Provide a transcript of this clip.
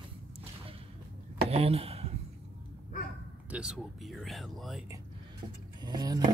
Then this will be your headlight, and